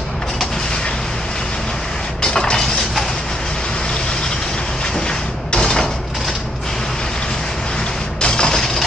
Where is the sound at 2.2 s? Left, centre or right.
Left.